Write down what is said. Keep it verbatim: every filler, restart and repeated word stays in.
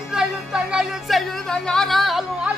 செய்த யாராலும்.